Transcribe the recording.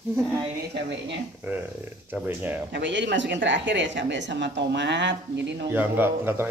Nah, ini cabenya. Cabenya. Cabenya dimasukin terakhir ya, cabai sama tomat. Jadi nunggu. Ya enggak.